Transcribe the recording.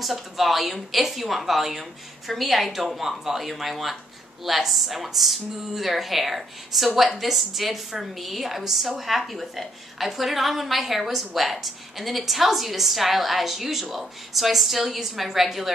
Up the volume, if you want volume. For me, I don't want volume. I want less. I want smoother hair. So what this did for me, I was so happy with it. I put it on when my hair was wet, and then it tells you to style as usual. So I still used my regular